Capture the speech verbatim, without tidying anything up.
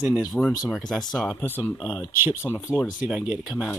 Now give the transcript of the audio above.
In this room somewhere, because I saw I put some uh, chips on the floor to see if I can get it to come out.